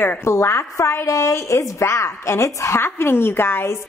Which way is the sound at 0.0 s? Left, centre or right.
Left.